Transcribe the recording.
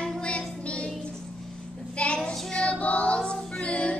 With meat, vegetables, fruit.